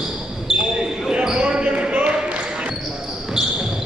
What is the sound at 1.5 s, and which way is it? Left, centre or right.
Basketball bounce, right.